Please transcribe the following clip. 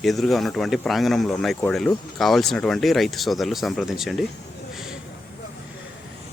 ఎదురుగా ఉన్నటువంటి ప్రాంగణంలో ఉన్నాయి కోడెలు. కావాల్సినటువంటి రైతు సోదరులు సంప్రదించండి.